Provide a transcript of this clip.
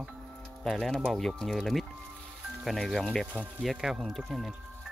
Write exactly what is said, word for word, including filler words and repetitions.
Đây lá nó bầu dục như lá mít. Cây này rộng đẹp hơn, giá cao hơn chút nha anh em.